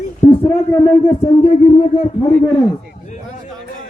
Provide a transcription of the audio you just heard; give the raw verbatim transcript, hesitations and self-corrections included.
तिसरा क्रमांक संजय गिरनेकर, खाडीगोडा.